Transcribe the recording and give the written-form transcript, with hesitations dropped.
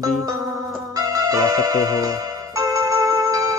भी चला सकते हो।